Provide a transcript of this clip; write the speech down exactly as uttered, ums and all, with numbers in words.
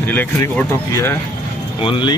Electric auto की है only.